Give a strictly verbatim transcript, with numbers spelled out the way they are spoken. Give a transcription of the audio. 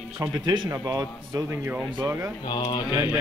Competition about building your own burger. Oh, okay. And